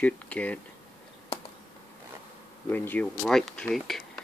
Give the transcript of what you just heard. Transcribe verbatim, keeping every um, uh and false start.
Should get when you right click.